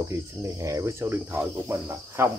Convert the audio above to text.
Thì xin liên hệ với số điện thoại của mình là 0.